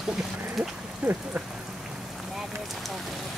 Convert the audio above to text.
That is cold.